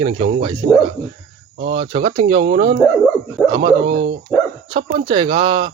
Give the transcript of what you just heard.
경우가 있습니다. 저 같은 경우는 아마도 첫 번째가